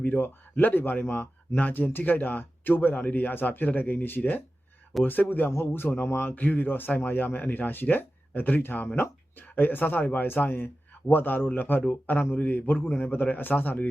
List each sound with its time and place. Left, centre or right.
0.0 s speech: left
4.9 s speech: centre
5.5 s speech: left
6.3 s a man's voice: left